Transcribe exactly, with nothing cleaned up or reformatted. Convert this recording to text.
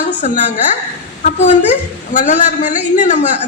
சொன்னாங்க. அப்போ வந்து வள்ளலார் மேலே இன்னும் நம்ம.